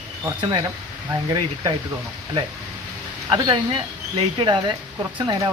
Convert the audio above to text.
കുറച്ച് നേരം ഭയങ്കര ഇരുട്ടായിട്ട് തോന്നും അല്ലേ? അത് കഴിഞ്ഞ് ലൈറ്റ് ഇടാതെ കുറച്ച് നേരം.